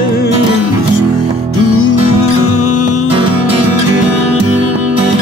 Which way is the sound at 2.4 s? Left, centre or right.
Left.